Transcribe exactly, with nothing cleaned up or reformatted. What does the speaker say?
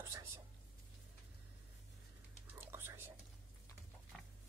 Кусайся. Не кусайся.